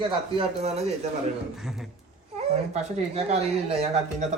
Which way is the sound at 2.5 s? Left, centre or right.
Right.